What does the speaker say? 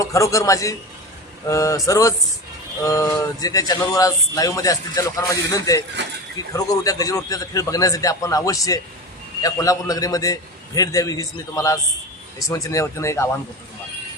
खरोखर माझी सर्वच जे काही चॅनलवर आज लाईव्हमध्ये असतील त्या लोकांना माझी विनंती आहे की खरोखर उद्या गजनृत्याचा खेळ बघण्यासाठी आपण अवश्य या कोल्हापूर नगरीमध्ये भेट द्यावी, हीच मी तुम्हाला आज यशवंत या वतीनं एक आवाहन करतो तुम्हाला.